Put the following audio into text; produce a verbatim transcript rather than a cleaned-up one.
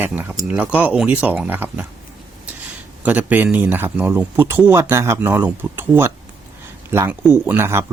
กนะครับ แล้วก็องค์ที่สองนะครับนะ ก็จะเป็นนี่นะครับเนาะหลวงปู่ทวดนะครับเนาะหลวงปู่ทวด หลังอุนะครับ